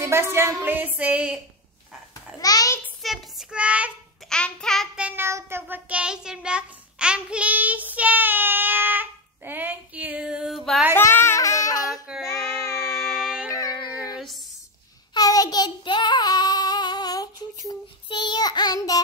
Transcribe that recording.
Sebastian, please say Like, subscribe, and tap the notification bell, and please share. Thank you. Bye, Bye. Mga Lolakers. Have a good day. See you on the